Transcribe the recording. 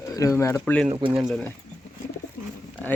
ഒരു മേടപ്പുള്ളി കുഞ്ഞുണ്ടല്ലേ.